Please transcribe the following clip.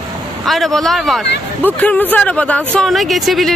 Arabalar var. Bu kırmızı arabadan sonra geçebilirsiniz.